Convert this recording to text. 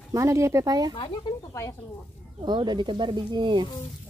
Mana dia pepaya? Banyak ini pepaya semua. Oh, udah ditebar bijinya ya.